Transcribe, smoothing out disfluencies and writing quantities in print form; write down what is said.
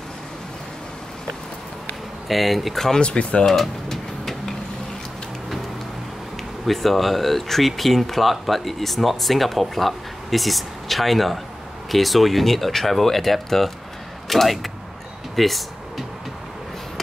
And it comes with a 3-pin plug, but it is not Singapore plug. This is China. Okay, so you need a travel adapter like this.